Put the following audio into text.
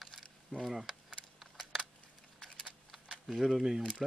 Voilà. Je le mets en place.